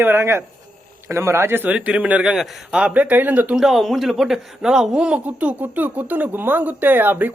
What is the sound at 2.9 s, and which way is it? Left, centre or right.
Speech, right.